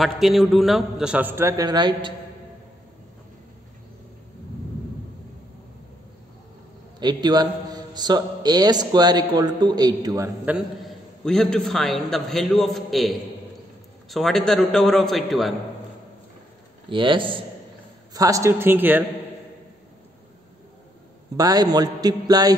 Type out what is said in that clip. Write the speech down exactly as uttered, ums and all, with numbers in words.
What can you do now? Just subtract and write eighty-one. So a square equal to eighty-one. Then we have to find the value of a. So what is the root over of eighty-one? Yes. First you think here. By multiply